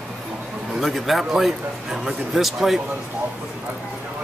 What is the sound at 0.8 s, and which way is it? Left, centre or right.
Speech, centre.